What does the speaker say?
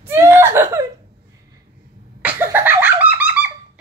Dude!